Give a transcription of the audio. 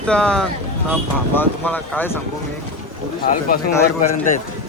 ना बाबा, तुम्हाला काय सांगू मी, बोलू शकत नाही खालपासून वरपर्यंत काही गोष्टी. आहेत.